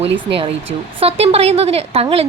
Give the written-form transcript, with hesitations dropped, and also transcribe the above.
പോലീസിനെ അറിയിച്ചു. സത്യം പറയുന്നതിന് തങ്ങൾ.